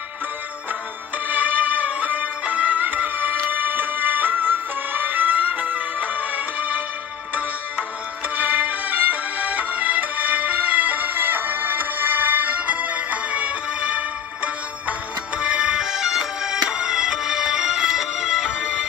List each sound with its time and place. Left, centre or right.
1.3 s music: right
8.4 s music: right
15.8 s music: centre